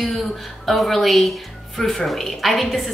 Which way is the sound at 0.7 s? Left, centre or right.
Centre.